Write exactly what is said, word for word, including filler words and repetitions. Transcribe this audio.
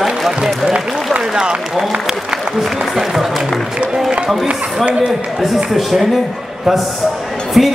Und du spielst einfach ein Lied. Und wisst, Freunde, das ist das Schöne, dass viele